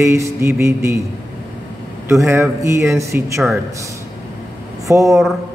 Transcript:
Base DVD to have ENC charts. 4.